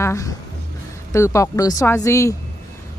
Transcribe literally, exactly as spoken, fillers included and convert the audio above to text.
Từ Porte de Choisy.